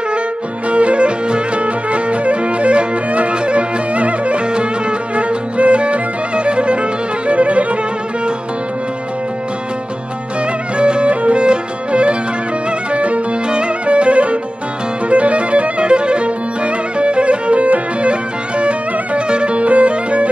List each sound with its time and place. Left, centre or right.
0.7 s music: right
10.8 s music: right